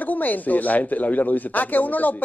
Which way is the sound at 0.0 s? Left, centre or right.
Left.